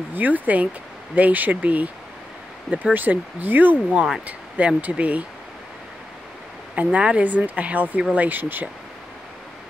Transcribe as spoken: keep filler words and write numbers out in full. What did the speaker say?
You think they should be, the person you want them to be, and that isn't a healthy relationship.